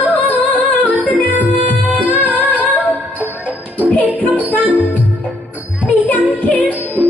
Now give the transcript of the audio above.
สนา ผิดคำสั่ง ไม่ยังคิด